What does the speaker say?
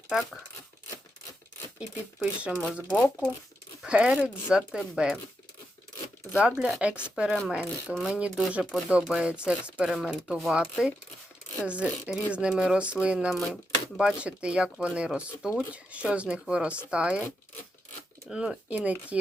Так, і підпишемо збоку: "Перець за тебе". Задля експерименту. Мені дуже подобається експериментувати з різними рослинами, бачити, як вони ростуть, що з них виростає. Ну, і не тільки.